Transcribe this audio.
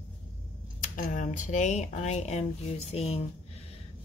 Today I am using